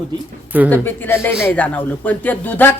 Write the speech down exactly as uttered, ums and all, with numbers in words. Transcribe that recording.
होती. हम्म. तब्येतीला लय नाही जाणवलं, पण ते दुधात.